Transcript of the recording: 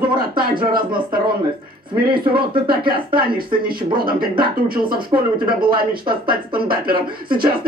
А также разносторонность. Смирись, урод, ты так и останешься нищебродом. Когда ты учился в школе, у тебя была мечта стать стендапером. Сейчас